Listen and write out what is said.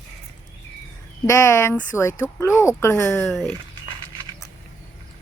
แดงสวยทุกลูกเลย